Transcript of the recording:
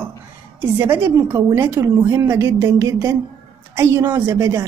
الزبادي بمكوناته المهمة جدا جدا، أي نوع زبادي.